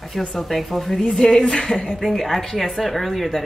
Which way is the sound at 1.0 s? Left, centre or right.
Centre.